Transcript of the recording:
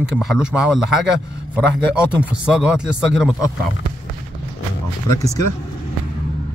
يمكن ما حلوش معاه ولا حاجة، فراح جاي قاطم في الصاج اهو، هتلاقي الصاج هنا متقطع اهو. ركز كده.